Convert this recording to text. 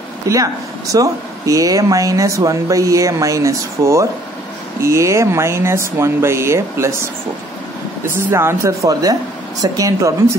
இல்லையா? So a minus 1 by a minus 4, a minus 1 by a plus 4. This is the answer for the second problem.